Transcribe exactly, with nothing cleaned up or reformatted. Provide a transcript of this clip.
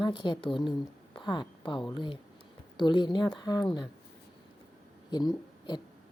มาแค่ตัวหนึ่งพลาดเป่าเลย ตัวเลขแนวทางน่ะ เห็นแอด